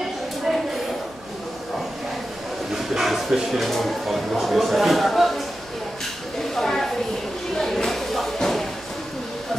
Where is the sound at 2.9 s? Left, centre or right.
Centre.